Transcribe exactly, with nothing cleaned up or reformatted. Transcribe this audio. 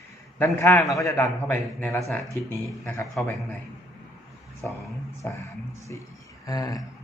ด้านข้างเราก็จะดันเข้าไปในลักษณะทิศนี้นะครับ เข้าไปข้างใน สอง สาม สี่ ห้า